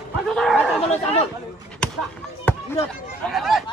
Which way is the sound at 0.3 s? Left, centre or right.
Centre.